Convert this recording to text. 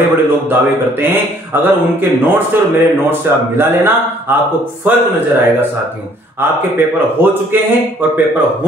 बड़े लोग दावे करते हैं, अगर उनके नोट्स और मेरे नोट्स से आप मिला लेना, आपको फर्क नजर आएगा। साथियों, आपके पेपर हो चुके हैं और पेपर।